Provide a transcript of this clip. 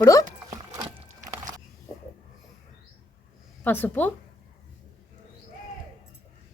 ఇప్పుడు పసుపు.